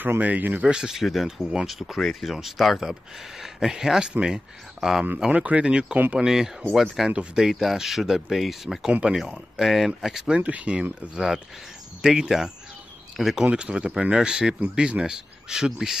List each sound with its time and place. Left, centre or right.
0.0 s speech: right
0.6 s speech: centre
1.0 s speech: centre
5.3 s speech: right; by 7.1 s centre
7.1 s speech: centre
7.4 s speech: centre
10.4 s speech: right; by 13.5 s centre
13.5 s speech: centre